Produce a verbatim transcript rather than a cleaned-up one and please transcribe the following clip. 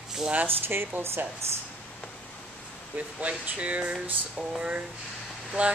Glass table sets with white chairs or black.